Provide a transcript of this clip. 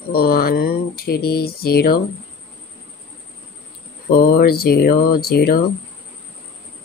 130400।